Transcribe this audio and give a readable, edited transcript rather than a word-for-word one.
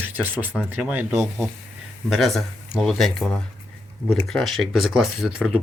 Ця сосна не тримає довго. Береза молоденька, вона буде краще, якби закласти за тверду.